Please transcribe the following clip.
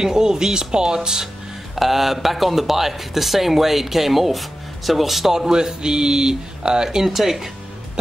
All these parts back on the bike the same way it came off. So we'll start with the intake.